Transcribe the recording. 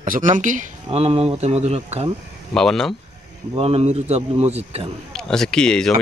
আচ্ছা, নাম কি? আমার নাম মোহাম্মদ এমাদুল হক খান। বাবার নাম? বাবার নাম মিরুত আব্দুল মজিদ খান। আচ্ছা, কি এই জমি?